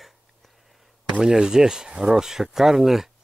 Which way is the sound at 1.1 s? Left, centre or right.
Centre.